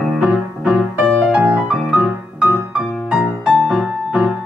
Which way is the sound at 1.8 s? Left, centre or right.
Centre.